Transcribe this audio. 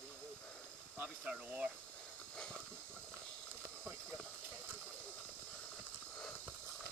Bobby started a war. Oh my God.